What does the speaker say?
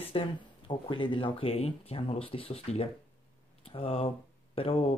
Queste o quelle della OK, che hanno lo stesso stile. Però.